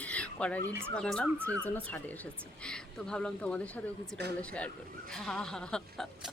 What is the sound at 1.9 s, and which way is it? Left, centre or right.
Speech, centre.